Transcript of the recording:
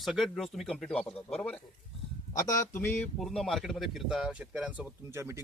सगळे डोस तुम्ही कम्प्लीट वापरतात, बरोबर आहे? आता तुम्ही पूर्ण मार्केटमध्ये फिरता, शेतकऱ्यांसोबत तुमच्या मीटिंग.